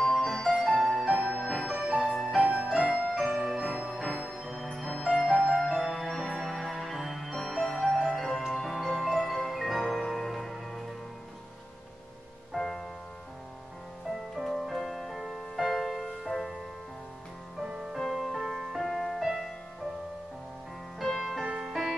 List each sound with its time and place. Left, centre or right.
0.2 s music: centre
1.1 s music: right
1.4 s music: centre
2.4 s music: right
3.1 s music: centre
4.4 s music: centre
4.6 s music: centre
6.0 s music: centre
6.3 s music: centre
12.5 s music: centre
14.3 s music: centre
17.6 s music: centre
17.9 s music: centre
21.0 s music: centre